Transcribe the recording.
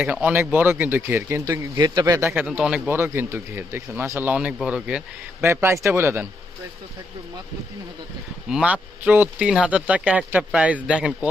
দেখেন অনেক বড় কিন্তু ঘের, কিন্তু ঘেরটা ভাই দেখা দেন তো অনেক বড় কিন্তু ঘের, দেখছেন মাশাআল্লাহ অনেক বড় ঘের। ভাই প্রাইসটা বলে দেন। প্রাইসটা থাকবে মাত্র 3000 টাকা। মাত্র 3000 টাকা একটা প্রাইস। দেখেন।